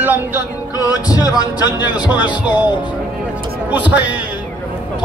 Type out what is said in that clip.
남전 그 치열한 전쟁 속에서도 무사히.